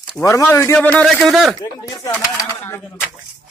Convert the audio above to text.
Verma video बना रहे क्या उधर?